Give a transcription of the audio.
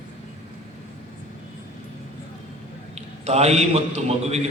ತಾಯಿ ಮತ್ತು ಮಗುವಿಗೆ.